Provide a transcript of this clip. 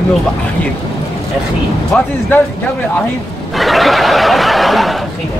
Ahir. Ahi. What is that? Gel buraya ahir. Ahi.